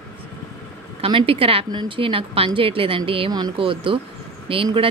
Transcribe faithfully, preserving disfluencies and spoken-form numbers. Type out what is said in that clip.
Comment picker app నుంచి నాకు పని చేయట్లేదండి, ఏం అనుకోవద్దు. నేను కూడా.